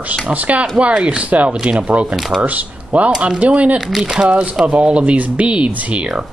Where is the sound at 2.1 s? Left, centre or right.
Centre.